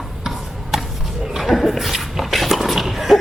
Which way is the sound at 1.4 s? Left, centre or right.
Centre.